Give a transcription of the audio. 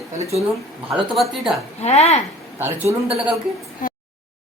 তাহলে চলুন, ভালো তো পাত্রীটা? হ্যাঁ। তাহলে চলুন তাহলে কালকে।